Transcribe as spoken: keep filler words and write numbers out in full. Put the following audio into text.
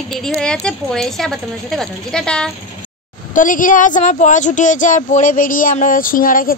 দেরি হয়ে যাচ্ছে, পড়ে এসে আবার তোমার সাথে কথা বলছি। টাটা। তো লিটিল হার্টস, আমার পড়া ছুটি হয়েছে, আর পড়ে বেরিয়ে আমরা সিঙ্গারা খেতে।